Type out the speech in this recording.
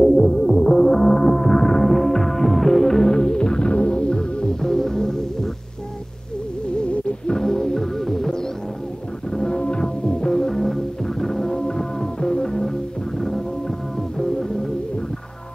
(no speech)